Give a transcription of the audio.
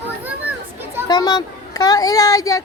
Tamam. Ela gel.